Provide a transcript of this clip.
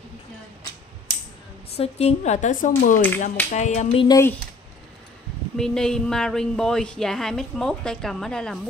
Số 9 rồi tới số 10 là một cây mini Marine Boy dài 2m1, tay cầm ở đây là.